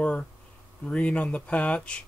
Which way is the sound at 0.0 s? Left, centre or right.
Centre.